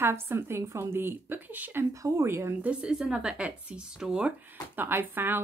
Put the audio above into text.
Have something from the Bookish Emporium. This is another Etsy store that I found.